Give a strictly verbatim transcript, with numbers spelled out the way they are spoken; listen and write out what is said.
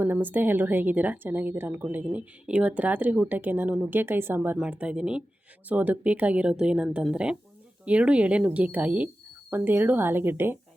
ನಮಸ್ತೆ, ಎಲ್ಲರೂ ಹೇಗಿದ್ದೀರಾ? ಚೆನ್ನಾಗಿದ್ದೀರಾ ಅಂದ್ಕೊಂಡಿದ್ದೀನಿ. ಇವತ್ತು ರಾತ್ರಿ ಊಟಕ್ಕೆ ನಾನು ನುಗ್ಗೆಕಾಯಿ ಸಾಂಬಾರು ಮಾಡ್ತಾಯಿದ್ದೀನಿ. ಸೊ ಅದಕ್ಕೆ ಬೇಕಾಗಿರೋದು ಏನಂತಂದರೆ ಎರಡು ಎಳೆ ನುಗ್ಗೆಕಾಯಿ, ಒಂದೆರಡು ಆಲೂಗೆಡ್ಡೆ.